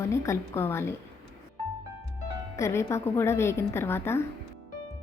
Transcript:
కలుపుకోవాలి. కరివేపాకు కూడా వేగిన తర్వాత.